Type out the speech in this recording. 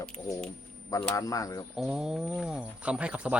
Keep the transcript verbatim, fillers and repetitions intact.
โอ้โห balance มากเลยครับ อ๋อทำให้ขับสบาย